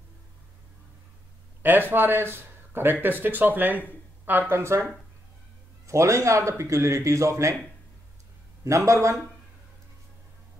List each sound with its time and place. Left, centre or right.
1.6 s speech: right
5.9 s a man's voice: right
8.6 s a man's voice: right